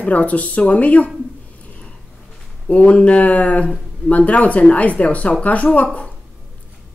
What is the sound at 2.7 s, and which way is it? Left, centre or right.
Speech, left.